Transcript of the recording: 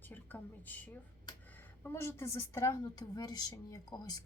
П'ятірка мечів. Ви можете застрягнути в вирішенні якогось.